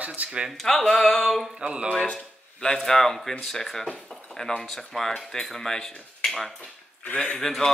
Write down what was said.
Het is Quinn. Hallo. Hallo. Hoe is het? Blijft raar om Quinn te zeggen. En dan zeg maar tegen een meisje. Maar je bent wel